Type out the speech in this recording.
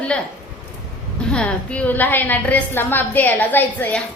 पिऊला आहे ना ड्रेसला माप द्यायला जायचं या.